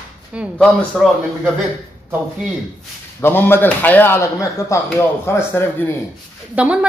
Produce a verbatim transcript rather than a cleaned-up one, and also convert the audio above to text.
طقم سرار من ميجافيت توكيل، ضمان مدى الحياة على جميع قطع غياره، خمسة آلاف جنيه. ضمان.